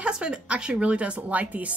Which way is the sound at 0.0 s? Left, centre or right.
Centre.